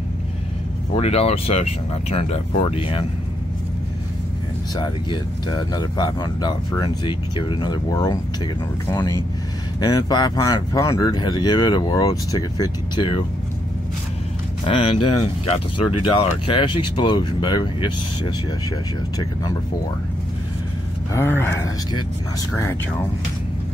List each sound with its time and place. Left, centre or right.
0.9 s speech: left
4.7 s speech: centre
9.8 s speech: centre
14.7 s speech: left
21.1 s speech: centre